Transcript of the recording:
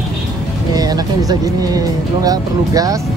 Nih enaknya bisa gini, lu nggak perlu gas.